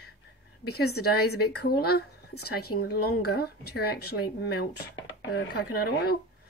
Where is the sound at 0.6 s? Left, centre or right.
Left.